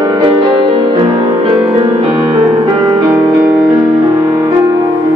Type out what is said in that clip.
(no speech)